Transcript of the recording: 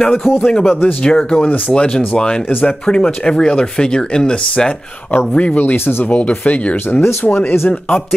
Now the cool thing about this Jericho in this Legends line is that pretty much every other figure in this set are re-releases of older figures, and this one is an updated